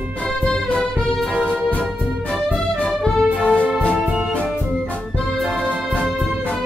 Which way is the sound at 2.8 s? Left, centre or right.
Centre.